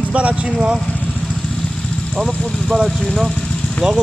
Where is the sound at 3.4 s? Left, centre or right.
Left.